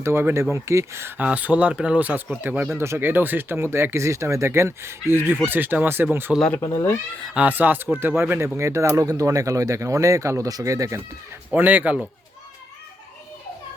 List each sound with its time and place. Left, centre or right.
0.0 s speech: right
1.1 s speech: right
7.3 s speech: right
8.5 s speech: right
11.5 s speech: right